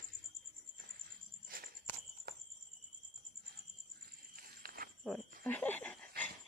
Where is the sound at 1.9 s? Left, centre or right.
Centre.